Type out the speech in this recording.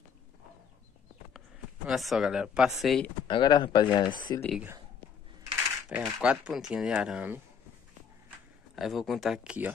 Olha só, galera, passei. Agora, rapaziada, se liga. Pega quatro pontinhas de arame. Aí vou contar aqui, ó.